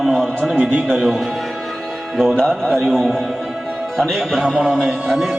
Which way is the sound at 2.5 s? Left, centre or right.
Centre.